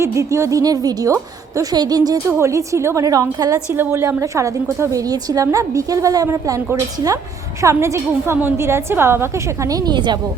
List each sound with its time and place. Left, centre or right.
0.0 s a woman's voice: right
1.7 s speech: right
2.2 s a woman's voice: right
3.0 s a woman's voice: right
7.6 s a woman's voice: right
9.6 s speech: right